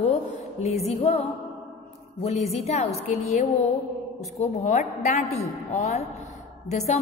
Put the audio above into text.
वो लेजी था, उसके लिए वो उसको बहुत डांटी। और द